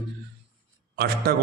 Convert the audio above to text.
അഷ്ട.